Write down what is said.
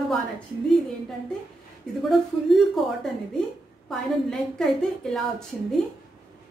బాగా నచ్చింది. ఇది ఏంటంటే ఇది కూడా ఫుల్ కాటన్. ఇది పైన నెక్ అయితే ఇలా వచ్చింది.